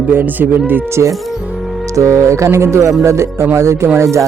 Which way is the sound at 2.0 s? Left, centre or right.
Right.